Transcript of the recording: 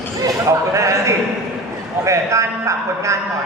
ขอบคุณนะ สิ โอเค การฝากผลงานก่อน